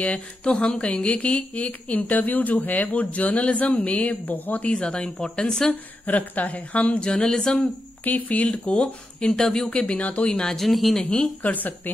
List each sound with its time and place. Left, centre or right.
0.0 s speech: left
5.7 s speech: left
7.1 s speech: centre
7.6 s speech: left
8.8 s speech: centre
10.6 s speech: centre
11.4 s a woman's voice: left